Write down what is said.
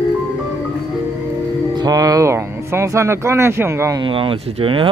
开往松山的高年线刚刚是9年。